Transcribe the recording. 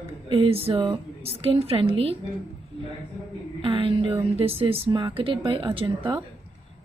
Is skin friendly, and this is marketed by Ajanta.